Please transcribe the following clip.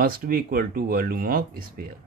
Must be equal to volume of sphere.